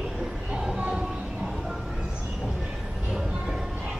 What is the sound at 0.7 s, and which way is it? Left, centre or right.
Train, right.